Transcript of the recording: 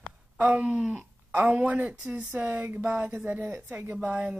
I wanted to say goodbye because I didn't say goodbye in the